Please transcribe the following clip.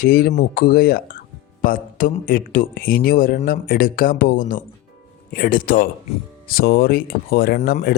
മുക്കുകയാ. 10ഉം ഇട്ടു. ഇനി ഒരെണ്ണം എടുക്കാൻ പോകുന്നു. എടുത്തോ. സോറി, ഒരെണ്ണം.